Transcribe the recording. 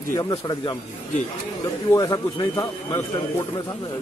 कि हमने सड़क जाम की जी, जबकि वो ऐसा कुछ नहीं था। मैं उस टाइम कोर्ट में था, मैं।